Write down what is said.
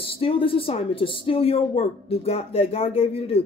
Steal this assignment, to steal your work that God gave you to do.